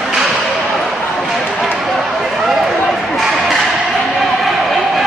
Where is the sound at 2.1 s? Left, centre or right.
Centre.